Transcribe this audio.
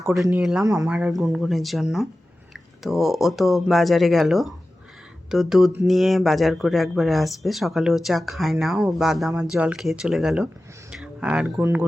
করে নিয়ে এলাম আমার আর গুনগুনের জন্য। তো ও তো বাজারে গেল, তো দুধ নিয়ে বাজার করে একবারে আসবে। সকালে ও চা খায় না, ও বাদাম আর জল খেয়ে চলে গেল। আর গুনগুন।